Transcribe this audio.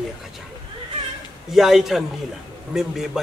ye kacaa. I ye a yitandi i la, meŋ be i